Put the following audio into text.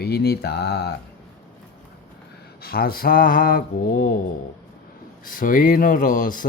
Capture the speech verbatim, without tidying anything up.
서인이다. 하사하고 서인으로서.